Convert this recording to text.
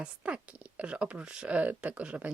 Jest taki, że oprócz tego, że